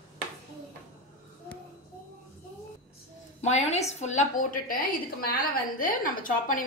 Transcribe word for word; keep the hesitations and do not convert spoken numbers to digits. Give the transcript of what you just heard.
Mayonnaise ஃபுல்லாக போட்டுட்டு இதுக்கு மேலே வந்து நம்ம சாப் பண்ணி.